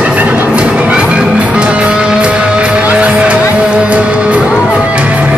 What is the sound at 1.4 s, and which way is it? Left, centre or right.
Music, right.